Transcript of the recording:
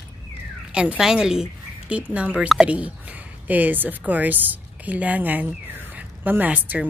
And finally, tip number 3 is, of course, kailangan ma-master.